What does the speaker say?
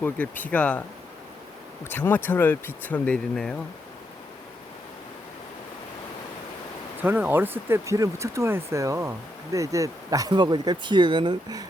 이렇게 비가 장마철 비처럼 내리네요. 저는 어렸을 때 비를 무척 좋아했어요. 근데 이제 나이 먹으니까 비 오면은